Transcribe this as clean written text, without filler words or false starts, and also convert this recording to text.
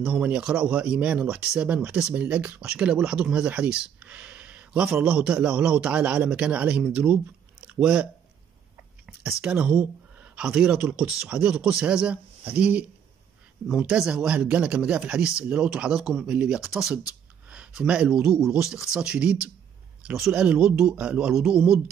أنه من يقرأها إيمانا واحتسابا محتسبا للأجر. وعشان كده بقول لحضراتكم هذا الحديث: غفر الله له تعالى على ما كان عليه من ذنوب، وأسكنه حظيرة القدس. وحظيرة القدس هذه منتزه أهل الجنة كما جاء في الحديث اللي قلته لحضراتكم، اللي بيقتصد في ماء الوضوء والغسل اقتصاد شديد. الرسول قال الوضوء مد.